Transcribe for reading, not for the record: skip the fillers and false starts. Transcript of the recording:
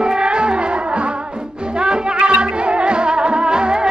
(no speech)